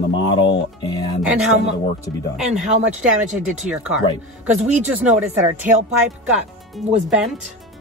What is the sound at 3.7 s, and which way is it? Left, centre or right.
Speech, centre.